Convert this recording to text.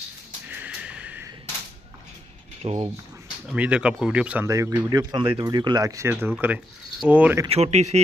तो उम्मीद है कि आपको वीडियो पसंद आई होगी। वीडियो पसंद आई तो वीडियो को लाइक शेयर ज़रूर करें। और एक छोटी सी।